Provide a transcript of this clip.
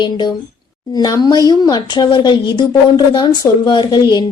வேண்டும். நம்மையும் மற்றவர்கள் இதுபோன்றுதான் சொல்வார்கள்.